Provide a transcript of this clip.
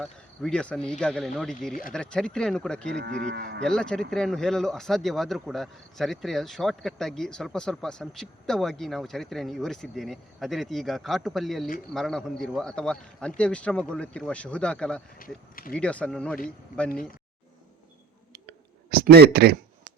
ವಿಡಿಯೋಸನ್ನು ಈಗಾಗಲೇ ನೋಡಿದ್ದೀರಿ, ಅದರ ಚರಿತ್ರೆಯನ್ನು ಕೂಡ ಕೇಳಿದ್ದೀರಿ. ಎಲ್ಲ ಚರಿತ್ರೆಯನ್ನು ಹೇಳಲು ಅಸಾಧ್ಯವಾದರೂ ಕೂಡ ಚರಿತ್ರೆಯ ಶಾರ್ಟ್ಕಟ್ಟಾಗಿ ಸ್ವಲ್ಪ ಸ್ವಲ್ಪ ಸಂಕ್ಷಿಪ್ತವಾಗಿ ನಾವು ಚರಿತ್ರೆಯನ್ನು ವಿವರಿಸಿದ್ದೇನೆ. ಅದೇ ರೀತಿ ಈಗ ಕಾಟುಪಲ್ಲಿಯಲ್ಲಿ ಮರಣ ಹೊಂದಿರುವ ಅಥವಾ ಅಂತ್ಯವಿಶ್ರಮಗೊಳ್ಳುತ್ತಿರುವ ಶುಹದಾಕಲ ವಿಡಿಯೋಸನ್ನು ನೋಡಿ ಬನ್ನಿ ಸ್ನೇಹಿತರೆ.